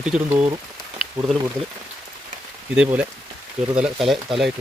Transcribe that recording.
വെട്ടിച്ചിടും തോറും കൂടുതൽ കൂടുതൽ ഇതേപോലെ ചെറുതല തലയായിട്ട്.